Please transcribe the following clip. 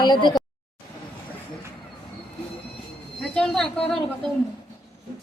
Achon ba ko har ba.